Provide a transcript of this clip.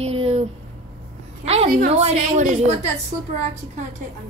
You do. I have no idea what to do. But that slipper actually kind of take.